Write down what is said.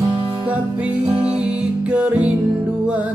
Tapi kerinduan.